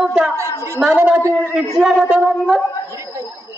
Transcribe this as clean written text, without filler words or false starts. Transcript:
うか。まもなく打ち上げとなります。